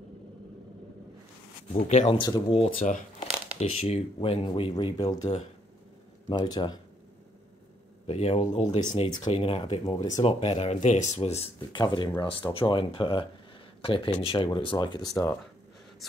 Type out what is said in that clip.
We'll get onto the water issue when we rebuild the motor. But yeah, all this needs cleaning out a bit more, but it's a lot better. And this was covered in rust. I'll try and put a clip in and show you what it was like at the start.